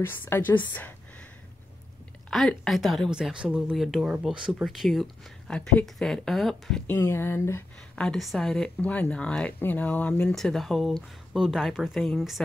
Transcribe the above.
I thought it was absolutely adorable, super cute. I picked that up and I decided, why not? You know, I'm into the whole little diaper thing.